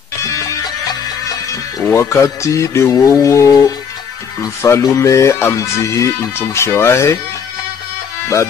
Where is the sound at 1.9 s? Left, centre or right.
Left.